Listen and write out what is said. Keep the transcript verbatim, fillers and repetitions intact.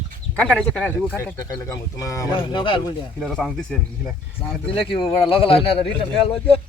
খান খান, এই যে খান খান খান। একটা খাইলে কাম হতো না আমার। হিলার চান্স দিছে হিলা। চান্স দিলে কি বড় লগে লাইন রিটার্ন খেয়াল।